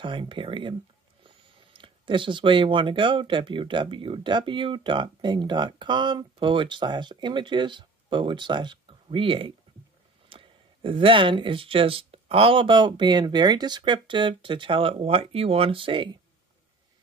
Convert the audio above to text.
Time period. This is where you want to go, www.bing.com/images/create. Then it's just all about being very descriptive to tell it what you want to see.